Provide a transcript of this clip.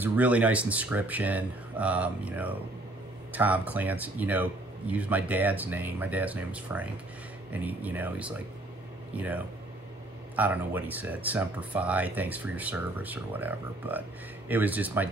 It's a really nice inscription. You know, Tom Clancy, you know, used my dad's name. My dad's name was Frank. And he, you know, he's like, you know, I don't know what he said, Semper Fi, thanks for your service or whatever. But it was just my